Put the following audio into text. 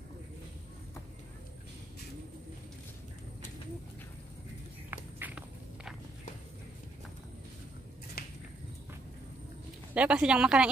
Leo kasih yang makan yang.